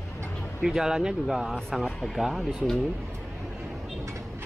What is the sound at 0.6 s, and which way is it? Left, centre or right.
Speech, centre.